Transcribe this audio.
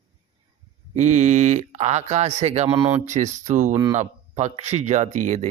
ఈ ఆకాశ గమనం చేస్తూ ఉన్న పక్షి జాతి ఏదైతే.